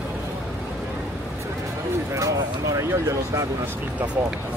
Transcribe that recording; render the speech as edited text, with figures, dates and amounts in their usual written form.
Però allora io gliel'ho dato una spinta forte.